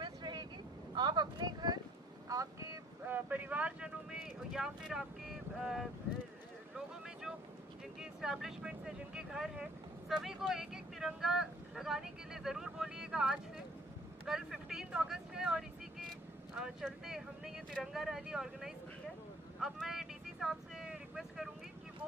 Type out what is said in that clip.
Request रहेगी, आप अपने घर, आपके परिवारजनों में या फिर आपके लोगों में जो जिनके इस्टेब्लिशमेंट्स है, जिनके घर है, सभी को एक एक तिरंगा लगाने के लिए ज़रूर बोलिएगा आज से। कल 15 अगस्त है और इसी के चलते हमने ये तिरंगा रैली ऑर्गेनाइज की है। अब मैं डीसी साहब से रिक्वेस्ट करूंगी कि वो।